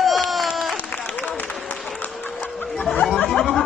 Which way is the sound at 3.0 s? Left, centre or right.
Left.